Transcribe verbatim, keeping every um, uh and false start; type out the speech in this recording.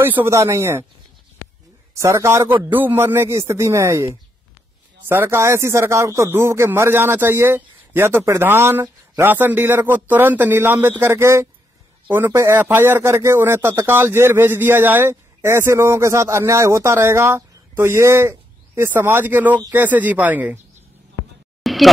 कोई सुविधा नहीं है। सरकार को डूब मरने की स्थिति में है ये सरकार। ऐसी सरकार को तो डूब के मर जाना चाहिए, या तो प्रधान राशन डीलर को तुरंत निलंबित करके उन पे F I R करके उन्हें तत्काल जेल भेज दिया जाए। ऐसे लोगों के साथ अन्याय होता रहेगा तो ये इस समाज के लोग कैसे जी पाएंगे।